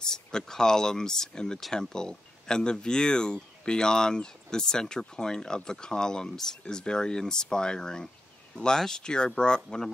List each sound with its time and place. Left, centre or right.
0.0 s speech: centre